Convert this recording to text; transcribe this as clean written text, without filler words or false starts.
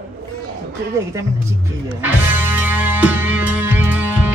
Sikit je, kita ambil sikit je.